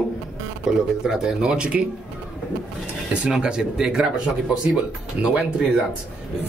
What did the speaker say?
Pa loke ta trata e anochi aki. Esnan ku hasi e grabashon aki posibel, Noen Trinidad.